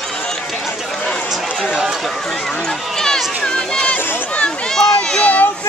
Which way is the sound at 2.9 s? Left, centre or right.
Centre.